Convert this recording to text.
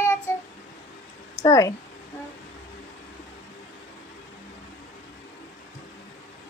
আছে। তাই?